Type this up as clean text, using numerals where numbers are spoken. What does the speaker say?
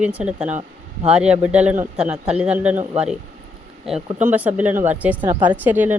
దీవించండి. తన భార్య బిడ్డలను, తన తల్లిదండ్రులను, వారి కుటుంబ సభ్యులను, వారు చేస్తున్న పరిచర్యలను.